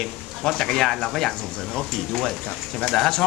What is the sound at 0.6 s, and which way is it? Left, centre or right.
Speech, centre.